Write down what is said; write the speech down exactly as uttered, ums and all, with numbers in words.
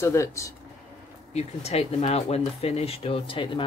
So that you can take them out when they're finished or take them out.